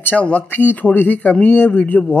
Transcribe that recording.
अच्छा, वक्त की थोड़ी सी कमी है, वीडियो बहुत।